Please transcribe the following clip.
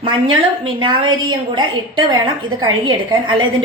മഞ്ഞളും മിനാവരിയും കൂടെ ഇട്ട് വേണം ഇത് കഴുകിയെടുക്കാൻ, അല്ലെ ഇതിന്റെ.